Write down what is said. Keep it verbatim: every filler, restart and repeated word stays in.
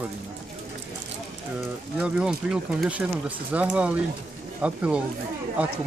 Godina. E, ja bih ovom prilikom još jednom da se zahvalim, apelovao bih, ako